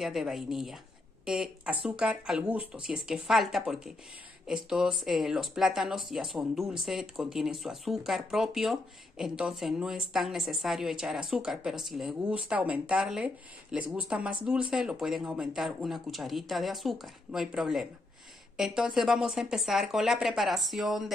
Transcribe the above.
De vainilla. Azúcar al gusto, si es que falta, porque los plátanos ya son dulces, contienen su azúcar propio, entonces no es tan necesario echar azúcar, pero si les gusta aumentarle, les gusta más dulce, lo pueden aumentar una cucharita de azúcar, no hay problema. Entonces vamos a empezar con la preparación de